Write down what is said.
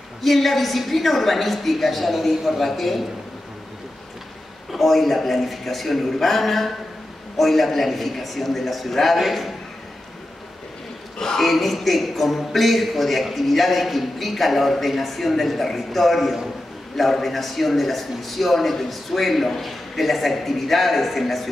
Y en la disciplina urbanística, ya lo dijo Raquel, hoy la planificación urbana, hoy la planificación de las ciudades, en este complejo de actividades que implica la ordenación del territorio, la ordenación de las funciones del suelo, de las actividades en la ciudad.